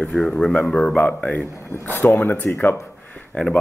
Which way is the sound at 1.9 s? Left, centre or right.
Left.